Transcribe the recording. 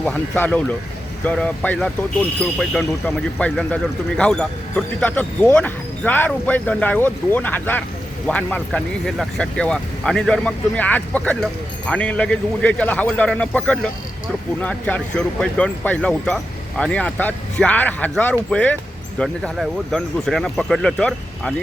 वाहन चालवलं तर पहिला तो 200 रुपये दंड होता. म्हणजे पहिल्यांदा जर तुम्ही घावला तर तिथं आता 2000 रुपये दंड आहे हो, 2000. वाहन मालकांनी हे लक्षात ठेवा. आणि जर मग तुम्ही आज पकडलं आणि लगेच उद्या त्याला हवालदारानं पकडलं तर पुन्हा 400 रुपये दंड पहिला होता आणि आता 4000 रुपये दंड झाला आहे हो, दंड दुसऱ्यांना पकडलं तर. आणि.